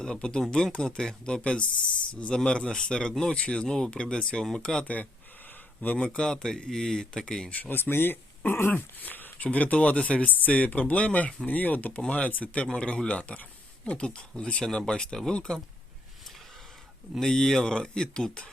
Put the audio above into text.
А потім вимкнути, то опять замерзнеш серед ночі, і знову прийдеться вмикати, вимикати і таке інше. Ось мені, щоб врятуватися від цієї проблеми, мені от допомагає цей терморегулятор. Ну, тут, звичайно, бачите, вилка не євро, і тут.